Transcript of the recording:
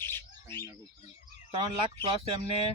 3 lakh plus એમને.